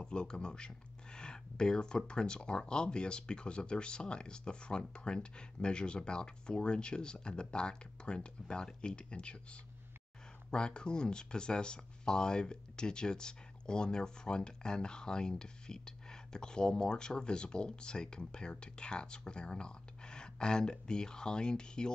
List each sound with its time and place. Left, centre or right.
0.0 s speech: left